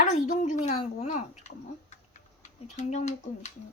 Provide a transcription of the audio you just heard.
바로 이동 중이라는 거구나. 잠깐만. 장작 묶음 있으니까.